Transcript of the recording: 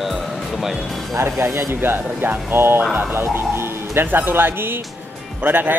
Lumayan. Harganya juga terjangkau, nggak terlalu tinggi. Dan satu lagi, produk.